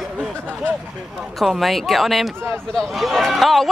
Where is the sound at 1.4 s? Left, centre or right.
Centre.